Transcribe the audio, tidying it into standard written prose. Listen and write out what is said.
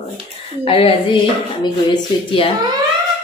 আৰু আজি আমি গৈ আছোঁ এতিয়া।